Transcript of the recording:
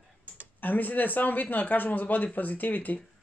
A mislim da je samo bitno da kažemo za body positivity.